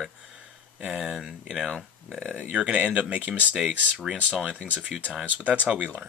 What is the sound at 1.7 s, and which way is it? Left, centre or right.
Speech, centre.